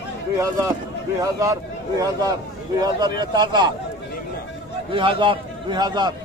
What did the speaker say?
2000, 2000, 2000, 2000, এটা তাজা। 2000, 2000।